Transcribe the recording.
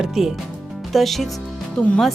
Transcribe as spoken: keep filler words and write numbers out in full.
करते तशीच तुम्हा.